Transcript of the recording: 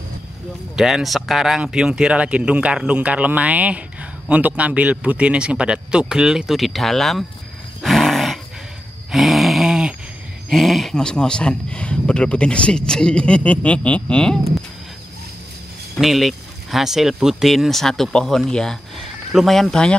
Dan sekarang Biung Dira lagi ndungkar-ndungkar lemah untuk ngambil budine sing pada tugel itu di dalam. Ngos-ngosan bedul budin siji. Nilik hasil budin satu pohon ya. Lumayan banyak.